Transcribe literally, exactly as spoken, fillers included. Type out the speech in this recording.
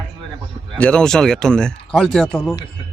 జ్వరం వచ్చిన వాళ్ళకి ఎట్టుంది? కాళ్ళు చేతులు.